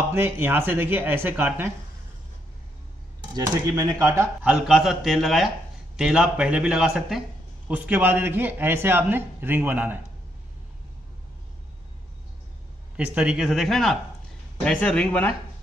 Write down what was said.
आपने यहाँ से देखिए ऐसे काटना है, जैसे कि मैंने काटा, हल्का सा तेल लगाया, तेल आप पहले भी लगा सकते हैं। उसके बाद देखिए ऐसे आपने रिंग बनाना है, इस तरीके से देख रहे हैं ना आप, ऐसे रिंग बनाए।